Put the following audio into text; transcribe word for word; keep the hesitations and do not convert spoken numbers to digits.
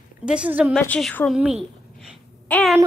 This is a message from me. And